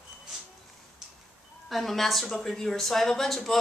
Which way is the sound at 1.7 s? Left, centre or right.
Centre.